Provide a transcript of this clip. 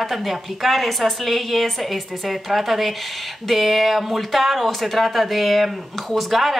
De aplicar esas leyes, se trata de multar o se trata de juzgar.